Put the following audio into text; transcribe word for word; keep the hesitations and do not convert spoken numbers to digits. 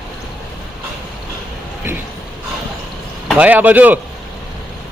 ભાઈ, આ બાજુ.